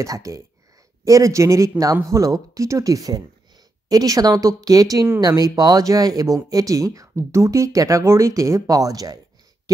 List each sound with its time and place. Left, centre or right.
0.0 s speech: right